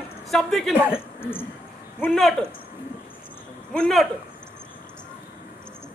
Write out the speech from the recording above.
ശബ്ദിക്കുന്നു. മുന്നോട്ട്, മുന്നോട്ട്.